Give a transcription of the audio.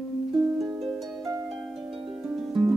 (no speech)